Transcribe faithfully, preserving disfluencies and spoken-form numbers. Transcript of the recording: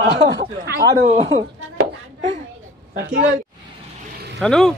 আরো। ঠিক আছে। শানু।